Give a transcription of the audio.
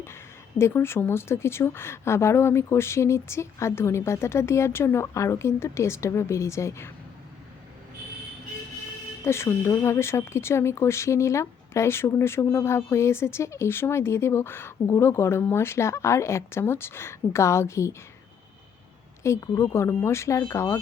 দেখুন, সমস্ত কিছু আবারও আমি কষিয়ে নিচ্ছি। আর ধনে পাতাটা দেওয়ার জন্য আরও কিন্তু টেস্টটা বেড়ে যায়। তা সুন্দরভাবে সব কিছু আমি কষিয়ে নিলাম। প্রায় শুকনো শুকনো ভাব হয়ে এসেছে। এই সময় দিয়ে দেব গুঁড়ো গরম মশলা আর 1 চামচ গা ঘি। এই গুঁড়ো গরম মশলার গাওয়া।